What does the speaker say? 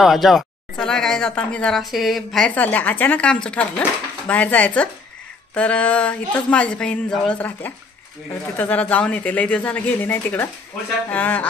जावा. चला काय, आता मी जरा असे बाहेर चालले. अचानक आमचं ठरलं बाहेर जायचं, तर इथंच माझी बहीण जवळच राहत्या, तर तिथं जरा जाऊन येते. लई दिवस झालं गेली नाही तिकडं.